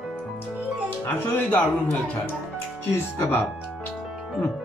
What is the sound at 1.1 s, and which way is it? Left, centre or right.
Speech, left.